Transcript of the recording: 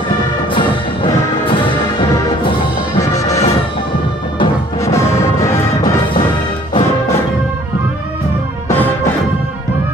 (no speech)